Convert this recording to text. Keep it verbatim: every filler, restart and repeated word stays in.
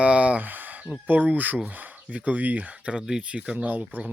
Ну, порушу вікові традиції каналу.